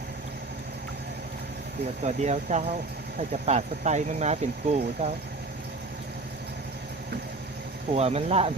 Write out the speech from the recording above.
เหลือตั๋วเดียวเจ้า ถ้าจะป๋าสะไตมันมาเป๋นกู้เจ้า กั๋วมันละ